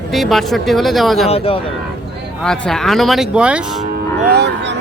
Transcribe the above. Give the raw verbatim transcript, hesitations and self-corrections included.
বাষট্টি হলে দেওয়া যাবে। দেওয়া যাবে। আচ্ছা, আনুমানিক বয়স? বয়স।